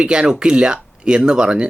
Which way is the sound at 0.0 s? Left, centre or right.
Right.